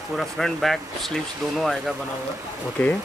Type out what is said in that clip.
पूरा front back sleeves दोनों आएगा बना हुआ। ओके।